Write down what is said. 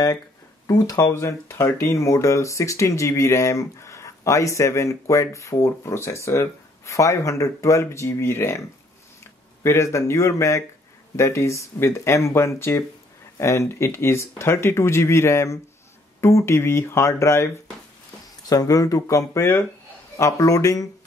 Mac 2013 model, 16 GB RAM, i7 Quad 4 processor, 512 GB RAM. Whereas the newer Mac, that is with M1 chip, and it is 32 GB RAM, 2 TB hard drive. So I'm going to compare uploading.